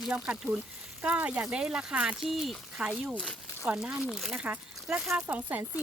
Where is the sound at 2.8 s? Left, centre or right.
Centre.